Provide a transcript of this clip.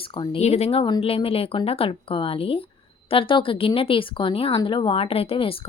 ఈ విధంగా ఉండలేమీ లేకుండా కలుపుకోవాలి. తర్వాత ఒక గిన్నె తీసుకొని అందులో వాటర్ అయితే వేసుకోవాలి.